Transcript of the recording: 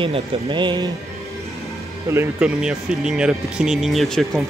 Também. Eu lembro quando minha filhinha era pequenininha, eu tinha comprado.